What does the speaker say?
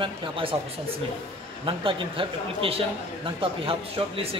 Ki hap ai 45 sngi. Nangta kin thep application, nangta phi hap shortlist.